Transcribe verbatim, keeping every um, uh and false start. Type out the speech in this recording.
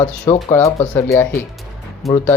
शोककळा पसरली आहे. मृता.